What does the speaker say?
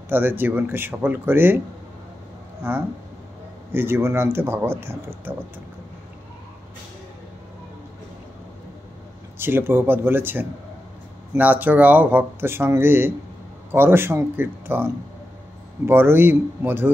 তাদের জীবনকে সফল করে, হ্যাঁ, এই জীবনান্তে ভগবত ধাম প্রত্যাবর্তন করবে। শ্রীল প্রভুপাদ বলেছেন, নাচ গাও ভক্ত সঙ্গে কর সংকীর্তন, বড়ই মধুর।